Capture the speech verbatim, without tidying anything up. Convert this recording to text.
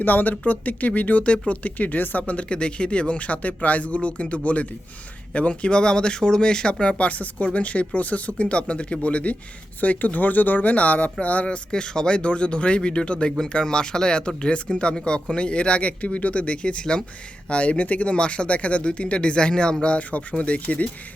কিন্তু আমাদের প্রত্যেকটি ভিডিওতে প্রত্যেকটি ড্রেস আপনাদেরকে দেখিয়ে দিই এবং সাথে প্রাইসগুলো কিন্তু বলে দিই এবং কিভাবে আমাদের শোরুমে এসে আপনারা পারচেস করবেন সেই প্রসেসও কিন্তু আপনাদেরকে বলে দিই। সো একটু ধৈর্য ধরবেন, আর আপনার আজকে সবাই ধৈর্য ধরেই ভিডিওটা দেখবেন, কারণ মার্শালের এত ড্রেস কিন্তু আমি কখনোই এর আগে একটি ভিডিওতে দেখিয়েছিলাম। এমনিতে কিন্তু মার্শাল দেখা যায় দুই তিনটা ডিজাইনে আমরা সবসময় দেখিয়ে দিই।